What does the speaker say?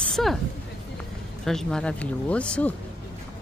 Nossa! Jorge maravilhoso.